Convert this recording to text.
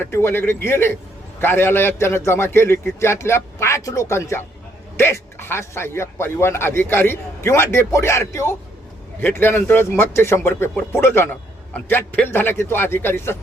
RTOवाल्याकडे गेले, कार्यालयात त्यांना जमा केले की त्यातल्या 5 लोकांच्या टेस्ट हा सहाय्यक परिवहन अधिकारी किंवा डेप्युटी RTO घेतल्यानंतरच मग ते 100 पेपर पुढे जाणार आणि त्यात फेल झाला की तो अधिकारी.